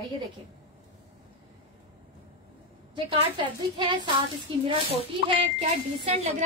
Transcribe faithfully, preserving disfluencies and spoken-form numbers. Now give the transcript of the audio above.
ये देखिए, jacquard fabric है, साथ इसकी मिरर कोटी है, क्या डिसेंट लग रहा।